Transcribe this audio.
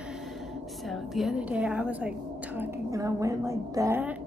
So the other day I was like talking and I went like that.